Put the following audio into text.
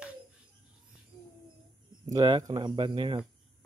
Udah kena bannya.